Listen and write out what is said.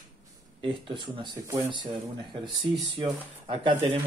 Esto es una secuencia de algún ejercicio. Acá tenemos